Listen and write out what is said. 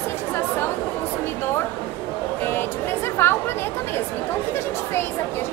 Conscientização para o consumidor de preservar o planeta mesmo. Então, o que a gente fez aqui? A gente